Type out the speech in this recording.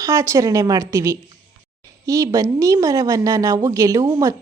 ಆಚರಣೆ ಮಾಡ್ತೀವಿ. ಈ ಬನ್ನಿ ಮರವನ್ನು ನಾವು ಗೆಲುವು ಮತ್ತು.